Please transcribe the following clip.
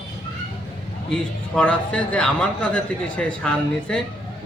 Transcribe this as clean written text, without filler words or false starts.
ছড়াচ্ছে যে আমার কাছে থেকে সে সার নিছে।